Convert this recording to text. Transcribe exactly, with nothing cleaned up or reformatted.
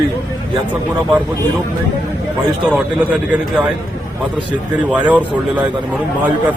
याचा कोणामार्फत निरोप नाही. Five star hotel त्या ठिकाणी ते आहेत, मात्र शेतकरी वाऱ्यावर सोडलेला आहेत आणि म्हणून महाविकास.